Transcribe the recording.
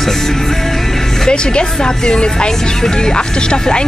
Welche Gäste habt ihr denn jetzt eigentlich für die 8. Staffel